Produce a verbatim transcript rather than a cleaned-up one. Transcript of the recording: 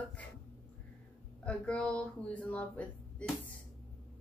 A girl who is in love with this.